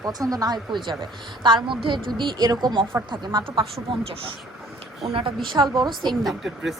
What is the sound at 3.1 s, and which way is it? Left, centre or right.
Speech, right.